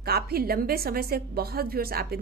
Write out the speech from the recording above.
काफ़ी लंबे समय से बहुत व्यूअर्स आप।